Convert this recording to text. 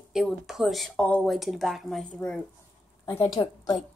It would push all the way to the back of my throat. Like I took like